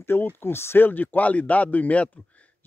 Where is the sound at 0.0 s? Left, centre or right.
Left.